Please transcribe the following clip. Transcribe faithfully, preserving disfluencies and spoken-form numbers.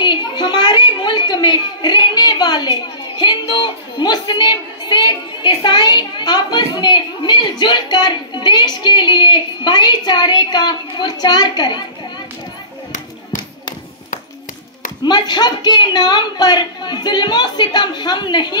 हमारे मुल्क में रहने वाले हिंदू, मुस्लिम, सिख, ईसाई आपस में मिलजुल कर देश के लिए भाईचारे का प्रचार करें। मजहब के नाम पर जुल्मो सितम हम नहीं।